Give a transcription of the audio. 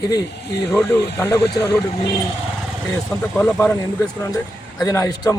ఇది ఈ రోడ్డు తండకు వచ్చిన రోడ్డు మీ సొంత కోళ్ళ ఫారాన్ని ఎందుకు వేసుకున్నానంటే అది నా ఇష్టం.